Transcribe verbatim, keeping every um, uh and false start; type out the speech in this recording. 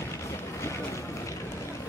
(no speech)